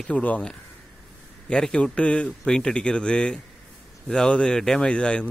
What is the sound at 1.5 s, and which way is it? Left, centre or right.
Speech, centre.